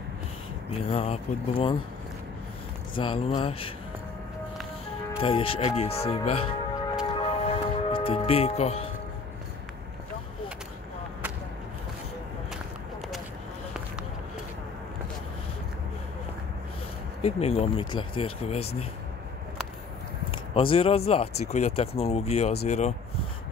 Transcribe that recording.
Milyen állapotban van az állomás. Teljes egészében. Itt egy béka. Itt még van mit letérkövezni. Azért az látszik, hogy a technológia azért a